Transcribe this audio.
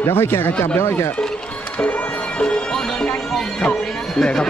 เดี๋ยวค่อยแกะกระจับเดี๋ยวค่อยแกะ ครับเนี่ยครับ